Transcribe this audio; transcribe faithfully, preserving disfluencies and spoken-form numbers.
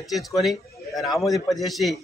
చర్చించుకొని దాన్ని ఆమోదింపజేసి.